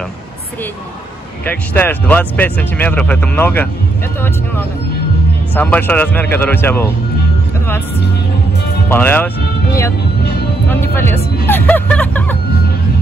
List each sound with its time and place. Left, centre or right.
1.5 s speech: centre
5.5 s speech: centre
8.9 s speech: centre
10.7 s speech: centre